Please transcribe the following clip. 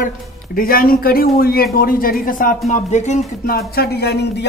Designing करी हुई है डोरी जरी के साथ में। आप देखेंगे कितना अच्छा डिजाइनिंग दिया।